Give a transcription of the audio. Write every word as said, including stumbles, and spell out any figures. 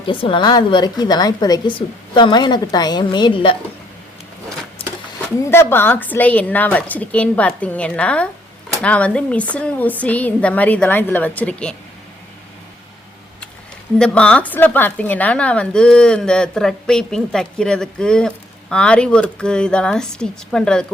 சொல்லலாம். அது வரைக்கும் இதெல்லாம் இப்போதைக்கு சுத்தமாக எனக்கு டைமே இல்லை. இந்த பாக்ஸில் என்ன வச்சுருக்கேன்னு பார்த்தீங்கன்னா, நான் வந்து மிஷின் ஊசி இந்த மாதிரி இதெல்லாம் இதில் வச்சுருக்கேன். இந்த பாக்ஸில் பார்த்தீங்கன்னா நான் வந்து இந்த த்ரெட் பைப்பிங் தைக்கிறதுக்கு, ஆரி ஒர்க்கு இதெல்லாம் ஸ்டிச் பண்ணுறதுக்கு.